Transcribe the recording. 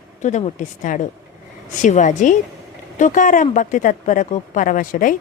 తుదముట్టిస్తాడు. శివాజీ తుకారాం భక్తి తత్పరకు పరవశుడై.